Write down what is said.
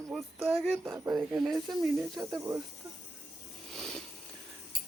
বসতো আগে, তারপর এখানে এসে মিনির সাথে বসতো।